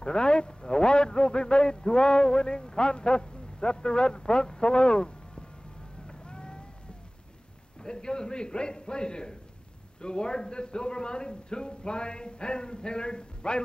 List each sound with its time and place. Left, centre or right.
0.0 s a man's voice: left
6.0 s boat: left
7.8 s a man's voice: left